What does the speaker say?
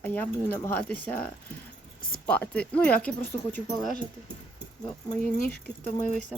А я буду намагатися спати. Ну як, я просто хочу полежати, бо мої ніжки втомилися.